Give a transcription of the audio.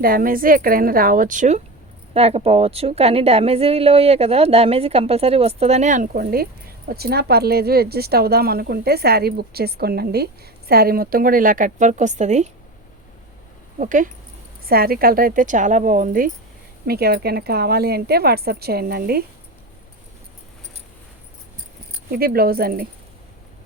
Damage ఎక్కడైనా రావచ్చు, రాకపోవచ్చు. కానీ డ్యామేజీలోయే కదా, డ్యామేజ్ కంపల్సరీ వస్తుందనే అనుకోండి. వచ్చినా పర్లేదు, అడ్జస్ట్ అవుదాం అనుకుంటే శారీ బుక్ చేసుకోండి. శారీ మొత్తం కూడా ఇలా కట్ వర్క్ వస్తుంది. ఓకే, శారీ కలర్ అయితే చాలా బాగుంది. మీకు ఎవరికైనా కావాలి అంటే వాట్సాప్ చేయండి అండి. ఇది బ్లౌజ్ అండి.